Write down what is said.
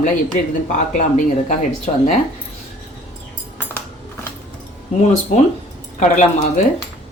எப்படி இருக்குதுன்னு பார்க்கலாம் அப்படிங்கிறதுக்காக எடுத்துகிட்டு வந்தேன். 3 ஸ்பூன் கடலை மாவு.